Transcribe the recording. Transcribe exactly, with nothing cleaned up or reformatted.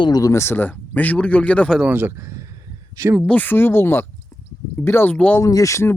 Olurdu mesela. Mecbur gölgede faydalanacak. Şimdi bu suyu bulmak, biraz doğalın yeşilini.